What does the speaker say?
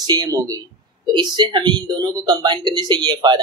Same हो गई। तो इससे हमें इन दोनों को कंबाइन करने से ये फ़ायदा।